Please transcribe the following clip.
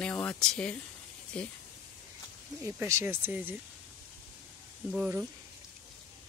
আছে, যে এই পাশে আছে, এই যে বড়।